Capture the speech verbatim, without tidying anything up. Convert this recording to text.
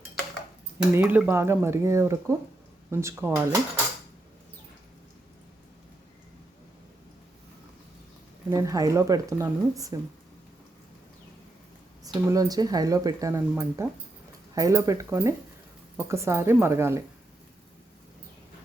ఈ నీళ్లు బాగా మరిగే వరకు ఉంచుకోవాలి. నేను హైలో పెడుతున్నాను. సిమ్ సిమ్లోంచి హైలో పెట్టాను అనమాట. హైలో పెట్టుకొని ఒకసారి మరగాలి.